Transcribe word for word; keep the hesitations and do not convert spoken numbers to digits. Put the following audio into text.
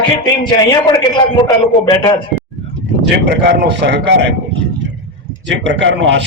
આખી ટીમ છે. અહીંયા પણ કેટલાક મોટા લોકો બેઠા છે. જે પ્રકારનો સહકાર આપ્યો છે, જે પ્રકારનો.